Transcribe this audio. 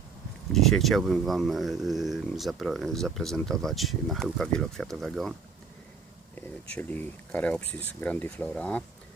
Dzisiaj chciałbym Wam zaprezentować nachyłka wielokwiatowego, czyli Careopsis grandiflora.